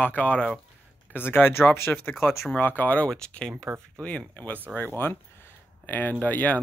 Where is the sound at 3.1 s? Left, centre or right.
Centre.